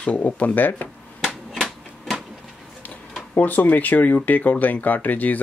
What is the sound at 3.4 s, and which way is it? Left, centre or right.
Speech, left.